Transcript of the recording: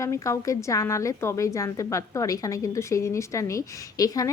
আমি কাউকে জানালে তবেই জানতে পারতো, আর এখানে কিন্তু সেই জিনিসটা নেই। এখানে।